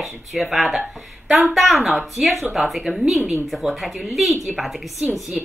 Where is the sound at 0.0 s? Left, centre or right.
Centre.